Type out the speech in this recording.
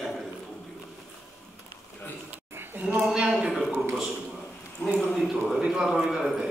Anche del pubblico. Non neanche per colpa sua. Un imprenditore abituato a vivere bene.